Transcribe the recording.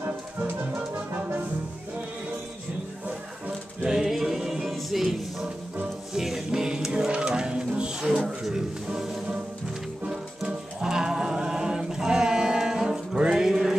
Daisy, give me your answer true. I'm half crazy.